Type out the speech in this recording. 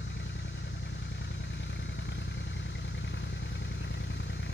(no speech)